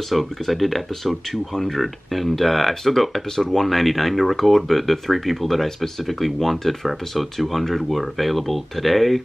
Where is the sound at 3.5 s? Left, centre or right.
Centre.